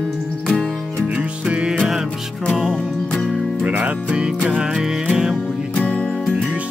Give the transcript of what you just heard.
And you say I'm strong when I think I am weak. You